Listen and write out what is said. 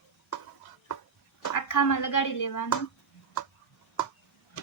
આખામાં લગાડી લેવાનું.